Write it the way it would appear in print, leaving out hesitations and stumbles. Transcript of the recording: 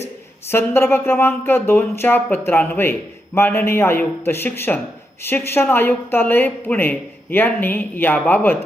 संदर्भ क्रमांक 2च्या पत्रान्वये माननीय आयुक्त शिक्षण, शिक्षण आयुक्तालय पुणे यांनी याबाबत.